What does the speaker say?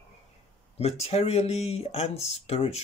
Materially and spiritually.